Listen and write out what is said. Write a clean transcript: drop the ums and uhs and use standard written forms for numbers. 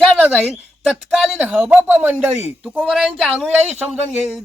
विचारलं जाईल, तत्कालीन हबप मंडळी तुकोबारायांचे अनुयायी समजून.